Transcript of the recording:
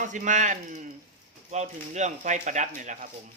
สิมาเว้าถึงเรื่องไฟประดับนี่แหละครับผม